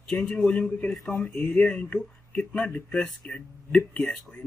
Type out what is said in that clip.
Change in volume को क्या लिखता हूँ मैं, एरिया इंटू कितना डिप्रेस किया, डिप किया इसको।